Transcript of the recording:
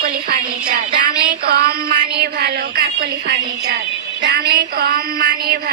কাকলি furniture, দামে কম মানে ভালো। কাকলি ফার্নিচার, দামে কম মানে ভালো।